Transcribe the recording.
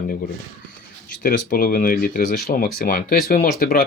уровень. 4,5 літри зайшло максимально. Тобто ви можете брати.